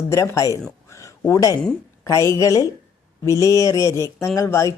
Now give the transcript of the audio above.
മുദ്ര ഭയന്നു. ഉടൻ കൈകളിൽ വിലയേറിയ രത്നങ്ങൾ.